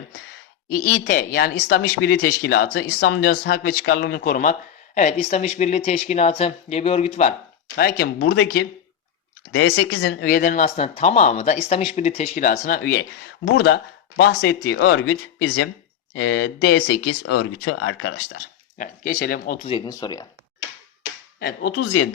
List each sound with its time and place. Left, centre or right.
0.7 s speech: left
7.8 s speech: left
17.7 s speech: left
18.8 s speech: left; by 20.2 s centre
21.3 s speech: left
21.7 s speech: left